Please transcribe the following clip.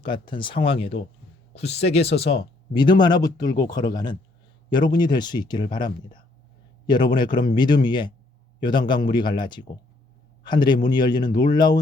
같은 상황에도 굳세게 서서 믿음 하나 붙들고 걸어가는 여러분이 될 수 있기를 바랍니다. 여러분의 그런 믿음 위에 요단강 물이 갈라지고 하늘의 문이 열리는 놀라운